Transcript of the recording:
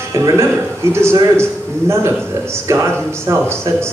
And remember, he deserves none of this. God himself said